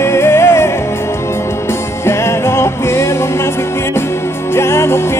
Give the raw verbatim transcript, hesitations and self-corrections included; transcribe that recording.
Ya no pierdo más mi tiempo, ya no pierdo.